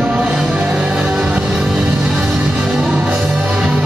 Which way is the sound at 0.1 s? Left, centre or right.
Centre.